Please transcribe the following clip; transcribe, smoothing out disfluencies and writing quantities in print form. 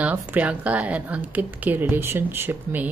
Priyanka and Ankit के relationship में।